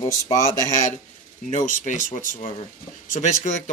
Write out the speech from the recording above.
Spot that had no space whatsoever. So basically, like the